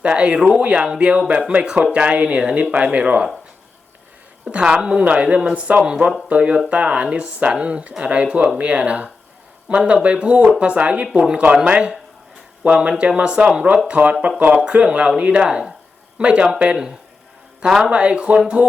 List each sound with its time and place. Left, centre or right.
0.0 s speech: right
4.5 s speech: centre
5.5 s speech: right
17.7 s speech: centre
17.9 s speech: right